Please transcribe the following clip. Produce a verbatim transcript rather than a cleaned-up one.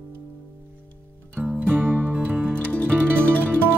(no speech)